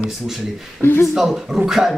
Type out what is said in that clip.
Не слушали. И ты стал руками.